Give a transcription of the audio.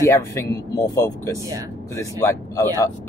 See everything more focused. Yeah. Because it's like a